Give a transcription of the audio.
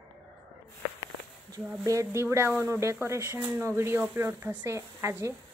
જો આ બે દીવડાઓનું ડેકોરેશનનો વિડીયો અપલોડ થશે આજે.